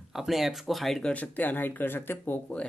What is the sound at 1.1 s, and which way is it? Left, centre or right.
Speech, left.